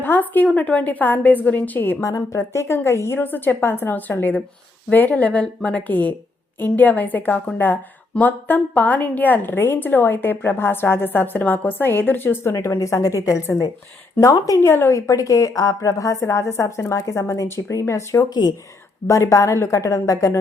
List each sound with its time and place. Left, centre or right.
0.0 s a woman's voice: left
2.0 s a woman's voice: left
12.6 s a woman's voice: left
14.6 s a woman's voice: left
14.9 s a woman's voice: left